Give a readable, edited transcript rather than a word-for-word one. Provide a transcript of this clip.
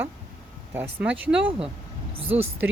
Та смачного! Зустрінемося!